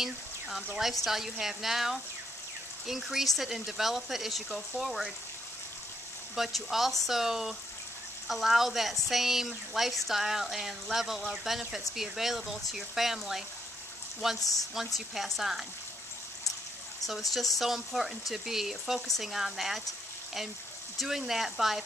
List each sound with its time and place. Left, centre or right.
0.0 s frying: centre
0.7 s speech: centre
6.3 s speech: centre
14.4 s speech: left
15.0 s speech: centre
17.0 s speech: centre
21.0 s speech: centre